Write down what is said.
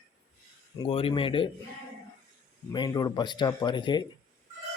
Gorimedu main road bus stop அருகே.